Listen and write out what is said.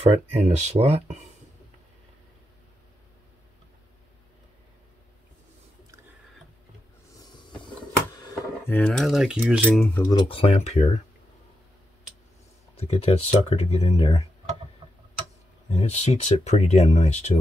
Fret in the slot. And I like using the little clamp here to get that sucker to get in there. And it seats it pretty damn nice too.